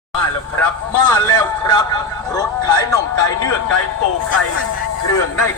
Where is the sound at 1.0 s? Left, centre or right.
Centre.